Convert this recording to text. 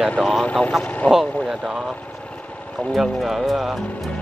Nhà trọ cao cấp, khu nhà trọ công nhân ở.